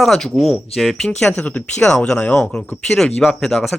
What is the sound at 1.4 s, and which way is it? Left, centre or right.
Speech, left.